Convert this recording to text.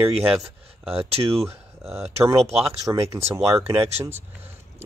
Here you have two terminal blocks for making some wire connections.